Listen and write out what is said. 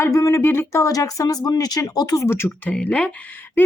Albümünü birlikte alacaksanız bunun için 30,5 TL. Bir